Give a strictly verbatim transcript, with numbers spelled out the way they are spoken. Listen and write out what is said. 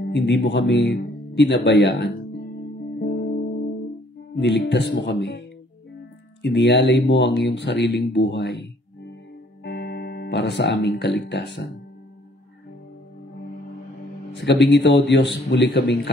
Hindi mo kami pinabayaan. Niligtas mo kami. Inialay mo ang iyong sariling buhay para sa aming kaligtasan. Sa gabing ito, O Diyos, muli kaming